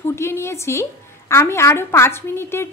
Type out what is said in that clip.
ফুটিয়ে নিয়েছি। আমি আরও 5 মিনিটের